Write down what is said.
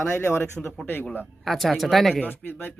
বানাইলে অনেক সুন্দর ফোটে এগুলা। আচ্ছা আচ্ছা, তাই নাকি? 10 পিস ভাই।